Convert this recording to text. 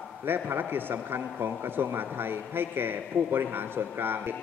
และภารกิจสำคัญของกระทรวงมหาดไทยให้แก่ผู้บริหารส่วนกลาง